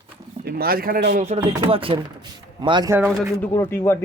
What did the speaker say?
এই মাঝখানের অংশটা দেখতে পাচ্ছেন, মাঝখানের অংশ কিন্তু কোনো টিউবার।